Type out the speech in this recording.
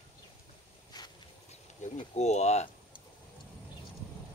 Giống như cua à.